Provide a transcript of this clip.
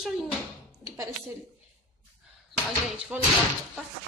Cachorrinho que parece ele. Ó, gente, vou limpar.